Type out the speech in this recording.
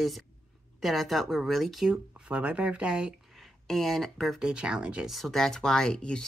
That I thought were really cute for my birthday and birthday challenges. So that's why you